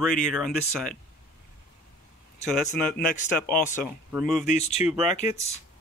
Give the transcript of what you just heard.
Radiator on this side. So that's the next step also. Remove these two brackets.